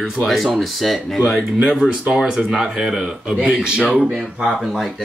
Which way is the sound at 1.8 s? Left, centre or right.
Centre.